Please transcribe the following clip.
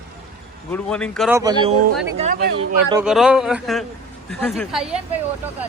Good morning કરો, પછી હું Good morning કરો, પછી હું ઓટો કરો. પછી ખાઈએ ને પછી ઓટો.